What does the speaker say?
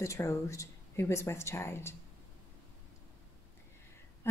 Betrothed, who was with child.